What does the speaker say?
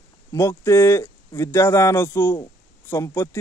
मग ते विद्यादान असो, संपत्ती.